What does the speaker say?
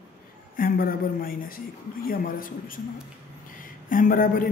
m बराबर -1, तो ये हमारा सॉल्यूशन आ गया। एम बराबर।